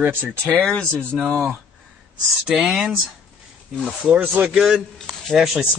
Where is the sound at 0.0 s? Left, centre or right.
Right.